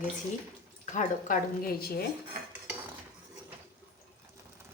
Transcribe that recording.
ही काढून घ्यायची आहे.